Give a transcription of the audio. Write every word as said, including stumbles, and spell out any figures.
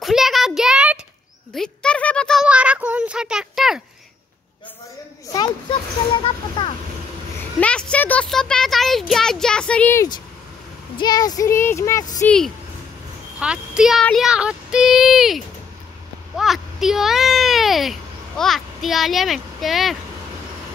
खुलेगा गेट, भीतर से बताओ आ रहा कौन सा ट्रैक्टर, सेल्फ से चलेगा पता। मैसी दो सौ पैंतालीस जय सीरीज, जय सीरीज मैसी। हाथी आलिया हाथी, ओ हाथी ओए, ओ हाथी आलिया मैसी।